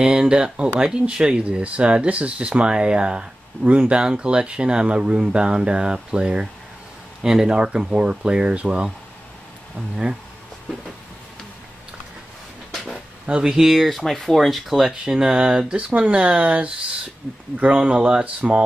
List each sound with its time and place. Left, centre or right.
0.0 s speech: centre
12.7 s a sound: centre
13.3 s speech: centre